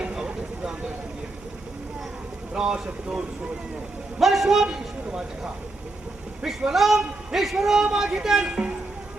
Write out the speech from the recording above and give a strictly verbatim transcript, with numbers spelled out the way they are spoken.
ಅವತರಿಸಿದ ಅಂದ್ರೆ ರಾ ಶಬ್ದೋ ವಿಶ್ವವಚನೋ ಮನುಷ್ಯೋಪಿ ಈಶ್ವರವಾಚಕ ವಿಶ್ವನಾಂ ಈಶ್ವರೋ ಮಾಹಿತೇನ.